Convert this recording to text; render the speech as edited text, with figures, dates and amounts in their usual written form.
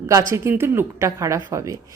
গাছের কিন্তু লুকটা খারাপ হবে।